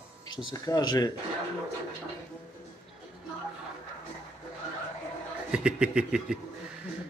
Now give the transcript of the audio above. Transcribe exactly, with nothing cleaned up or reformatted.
Što se kaže.